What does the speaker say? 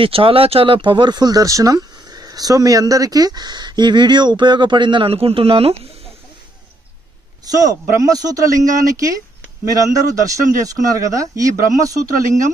ఇది చాలా చాలా పవర్ఫుల్ దర్శనం. సో మీ అందరికీ ఈ వీడియో ఉపయోగపడిందని అనుకుంటున్నాను. సో బ్రహ్మసూత్ర లింగానికి మీరందరూ దర్శనం చేసుకున్నారు కదా. ఈ బ్రహ్మసూత్ర లింగం.